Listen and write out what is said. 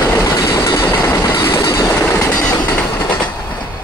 (no speech)